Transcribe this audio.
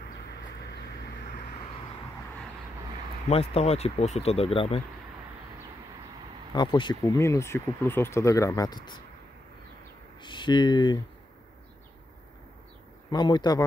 Mai stau aici pe 100 de grame. A fost și cu minus și cu plus 100 de grame, atât. Și m-am uitat, v-am